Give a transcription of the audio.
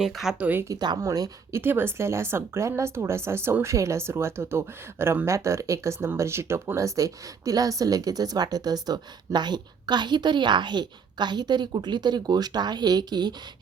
खातोय की त्यामुळे इथे बसलेल्या सगळ्यांनाच थोडासा संशयाला सुरुवात होतो. रम्या तर एकच नंबरची टपून असते, तिला असं लगेचच वाटत असतं, नाही काहीतरी आहे, काहीतरी कुठली तरी गोष्ट आहे की.